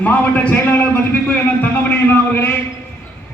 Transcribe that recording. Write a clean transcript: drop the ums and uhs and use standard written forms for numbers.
மாவட்ட செயலாளர் மதிப்பிற்கு அண்ணன் தங்கமணி அவர்களே.